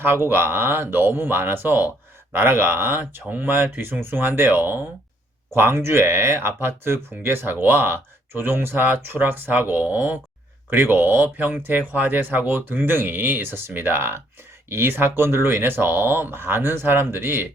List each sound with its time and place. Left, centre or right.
0.0 s speech: right
10.7 s speech: right